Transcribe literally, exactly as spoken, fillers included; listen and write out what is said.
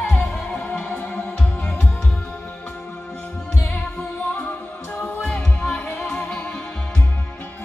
Never wonder where I am.